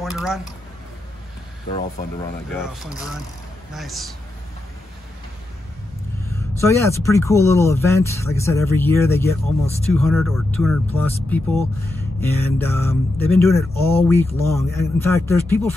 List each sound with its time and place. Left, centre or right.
0.0 s speech: centre
1.7 s speech: centre
2.6 s speech: centre
6.3 s speech: centre